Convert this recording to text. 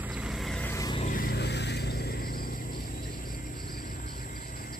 (no speech)